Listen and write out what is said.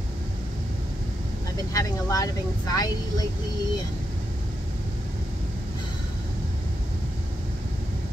I've been having a lot of anxiety lately, and